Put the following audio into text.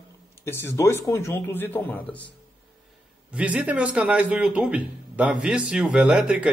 esses dois conjuntos de tomadas. Visitem meus canais do YouTube, Davi Silva Elétrica